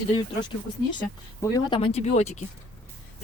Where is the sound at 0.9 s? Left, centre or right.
Centre.